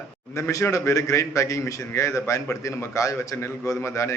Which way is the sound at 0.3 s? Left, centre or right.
Left.